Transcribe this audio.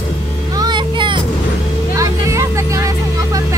No, es que allí hasta que me enseñó fue.